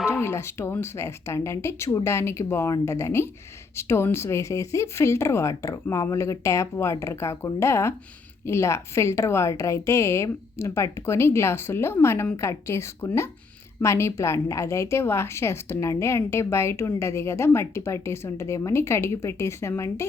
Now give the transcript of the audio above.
ఇలా స్టోన్స్ వేస్తాండి, అంటే చూడ్డానికి బాగుంటుందని స్టోన్స్ వేసేసి ఫిల్టర్ వాటర్, మామూలుగా ట్యాప్ వాటర్ కాకుండా ఇలా ఫిల్టర్ వాటర్ అయితే పట్టుకొని గ్లాసుల్లో మనం కట్ చేసుకున్న మనీ ప్లాంట్ని అదైతే వాష్ చేస్తున్నాండి. అంటే బయట ఉంటుంది కదా, మట్టి పట్టేసి ఉంటుందేమని కడిగి పెట్టేసామంటే.